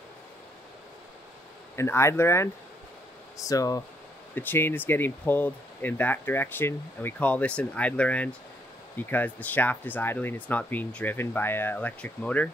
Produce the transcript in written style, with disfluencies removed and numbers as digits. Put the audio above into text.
An idler end. So the chain is getting pulled in that direction, and we call this an idler end because the shaft is idling, it's not being driven by an electric motor.